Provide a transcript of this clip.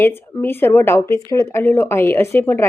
मी सर्व डावपेच खेळत आलेलो आहे असे पण.